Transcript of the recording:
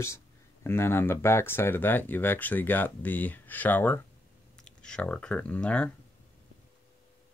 And then on the back side of that, you've actually got the shower curtain there.